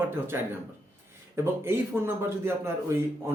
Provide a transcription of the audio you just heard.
নাম্বারটা হচ্ছে ID number. এবং এই ফোন নাম্বার যদি আপনার ওই